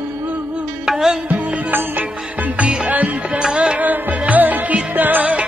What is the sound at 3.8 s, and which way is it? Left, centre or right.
Music, right.